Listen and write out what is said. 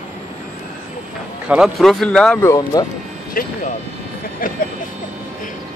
Kanat profil ne abi onda? Çekmiyor abi.